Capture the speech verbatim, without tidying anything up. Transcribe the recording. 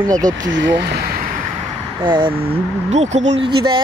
Adottivo. Eh, due comuni diversi.